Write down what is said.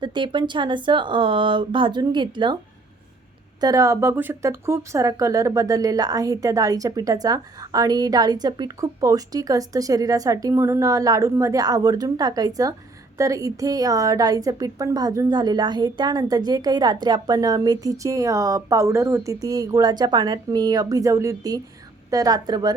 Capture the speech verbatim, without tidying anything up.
तर ते पण छान असं भाजून घेतलं. तर बघू शकतात खूप सारा कलर बदललेला आहे त्या डाळीच्या पिठाचा. आणि डाळीचं पीठ खूप पौष्टिक असतं शरीरासाठी, म्हणून लाडूंमध्ये आवर्जून टाकायचं. तर इथे डाळीचं पीठ पण भाजून झालेलं आहे. त्यानंतर जे काही रात्री आपण मेथीची पावडर होती ती गुळाच्या पाण्यात मी भिजवली होती तर रात्रभर.